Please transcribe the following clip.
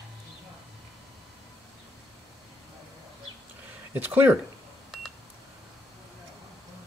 It's cleared.